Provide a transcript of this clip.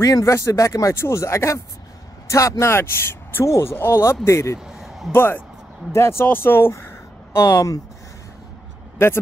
Reinvested back in my tools. I got top-notch tools, all updated, but that's also, that's a